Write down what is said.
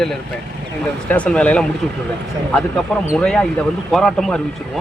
இருப்பேன். இந்த ஸ்டேஷன் வேலையெல்லாம் முடிச்சு விட்டுருவேன். அதுக்கப்புறம் முறையாக இதை வந்து போராட்டமாக அறிவிச்சிருவோம்.